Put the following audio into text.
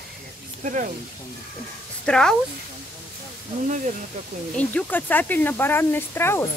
Страус. Страус? Ну, наверное, какой-нибудь. Индюко-цапельно-баранный страус.